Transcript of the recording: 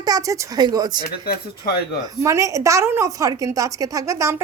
আছে 6 গজ। এটাতে আছে 6 গজ। মানে দারুণ অফার কিন্তু আজকে থাকবে। দামটা।